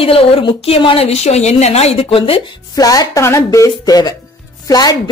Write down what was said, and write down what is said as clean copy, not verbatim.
இதுல ஒரு முக்கியமான விஷயம் என்னன்னா, இதுக்கு வந்து பிளாட்டான பேஸ் தேவை. பிளாட்.